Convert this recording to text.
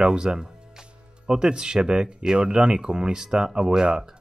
Krausem. Otec Šebek je oddaný komunista a voják.